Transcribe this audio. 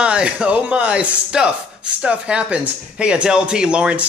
Oh my, stuff happens. Hey, it's LT Lawrence.